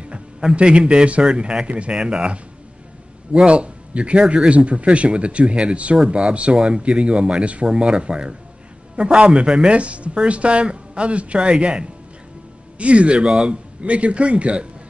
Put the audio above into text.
I'm taking Dave's sword and hacking his hand off. Well, your character isn't proficient with the two-handed sword, Bob, so I'm giving you a -4 modifier. No problem. If I miss the first time, I'll just try again. Easy there, Bob. Make it a clean cut.